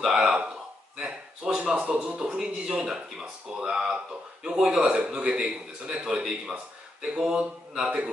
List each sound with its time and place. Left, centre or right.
0.0 s a sound: centre
1.6 s speech: right
2.1 s speech: centre
4.9 s speech: right